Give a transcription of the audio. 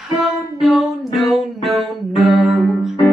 Oh no, no, no, no.